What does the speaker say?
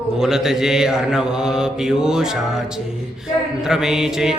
बोलत जे अर्णव पियुषाचे चंद्रमेचे.